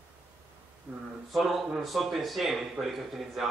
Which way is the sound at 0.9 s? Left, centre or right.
Right.